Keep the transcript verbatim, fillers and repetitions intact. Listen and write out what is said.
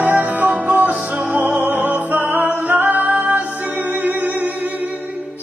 Τον κόσμο θα αλλάζεις.